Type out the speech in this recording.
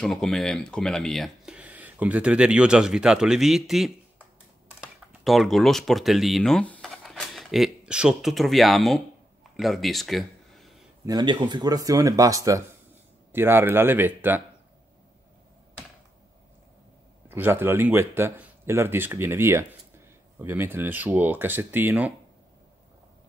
Sono come la mia. Come potete vedere, io ho già svitato le viti, tolgo lo sportellino e sotto troviamo l'hard disk. Nella mia configurazione basta tirare la levetta, scusate, la linguetta, e l'hard disk viene via. Ovviamente nel suo cassettino.